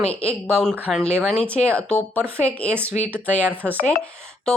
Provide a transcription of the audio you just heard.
એક બાઉલ ખાંડ લેવાની છે, તો પરફેક્ટ એ સ્વીટ તૈયાર થશે. તો.